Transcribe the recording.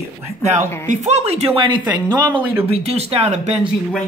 Now, before we do anything, normally to reduce down a benzene ring,